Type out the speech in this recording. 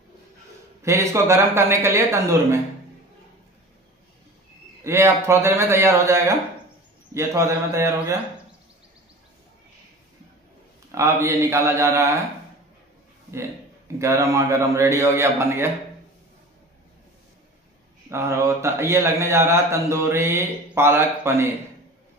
फिर इसको गर्म करने के लिए तंदूर में। ये अब थोड़ा देर में तैयार हो जाएगा। ये थोड़ा देर में तैयार हो गया। अब ये निकाला जा रहा है। ये गर्मा गर्म रेडी हो गया, बन गया। और ये लगने जा रहा है तंदूरी पालक पनीर।